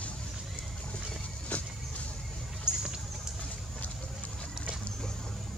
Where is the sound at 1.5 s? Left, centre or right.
Left.